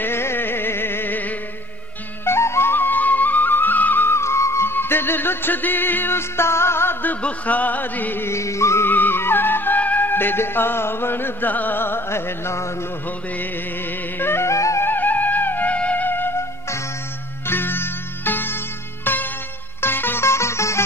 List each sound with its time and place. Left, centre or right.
0.0 s music: left
2.2 s flute: left
7.2 s music: left
8.3 s music: left
8.8 s music: left
14.1 s music: left
14.5 s music: left
14.9 s music: left
17.5 s music: left